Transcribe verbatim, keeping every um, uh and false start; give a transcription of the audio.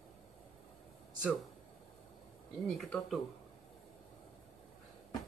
So, ini ke Toto?